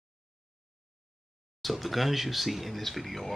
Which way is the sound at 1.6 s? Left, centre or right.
Centre.